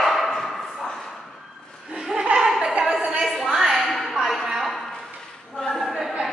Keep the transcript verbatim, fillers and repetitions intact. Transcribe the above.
But that was a nice line, potty mouth.